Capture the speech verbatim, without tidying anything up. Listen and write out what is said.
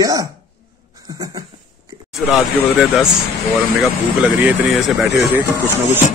रात के बज रहे दस और हमने कहा भूख लग रही है, इतनी ऐसे बैठे हुए थे कुछ ना कुछ।